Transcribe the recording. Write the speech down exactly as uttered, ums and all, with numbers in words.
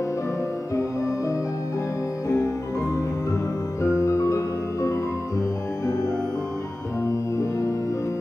(no speech)